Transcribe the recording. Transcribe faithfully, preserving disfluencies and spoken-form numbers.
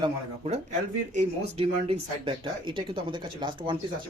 আসসালামু আলাইকুম আপুরা, এলভির এই most demanding side ব্যাগটা, এটা কিন্তু আমাদের কাছে last one piece আছে।